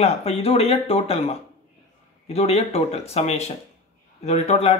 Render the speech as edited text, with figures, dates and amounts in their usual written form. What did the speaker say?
இப்போ இதோடைய டோட்டல்மா, இதோடைய டோட்டல் சமேஷன், இதோடைய டோட்டல்.